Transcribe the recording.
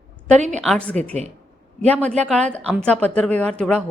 तरी मी आर्ट्स घेतले. या मधल्या काळात आमचा पत्रव्यवहार तेवढा.